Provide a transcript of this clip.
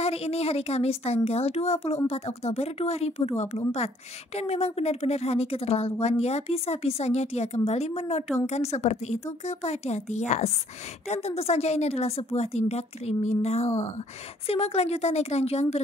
Hari ini hari Kamis tanggal 24 Oktober 2024. Dan memang benar-benar Hani keterlaluan ya, bisa-bisanya dia kembali menodongkan seperti itu kepada Tyas. Dan tentu saja ini adalah sebuah tindak kriminal. Simak lanjutan ekran.